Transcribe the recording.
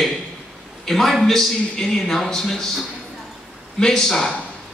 Am I missing any announcements? Mesat.